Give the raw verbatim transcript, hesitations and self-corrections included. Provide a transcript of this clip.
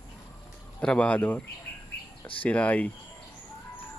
Trabahador. Sila ay.